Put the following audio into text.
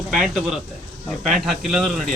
Pant ಬರುತ್ತೆ. ನೀವು pant ಹಾಕಿಲ್ಲ ಅಂದ್ರೆ ನಡೆಯುತ್ತೆ.